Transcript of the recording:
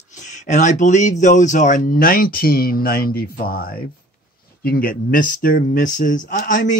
And I believe those are $19.95. You can get Mr., Mrs. I mean,